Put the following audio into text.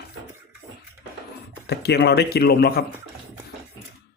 ตะเกียงเราได้กินลมแล้วครับ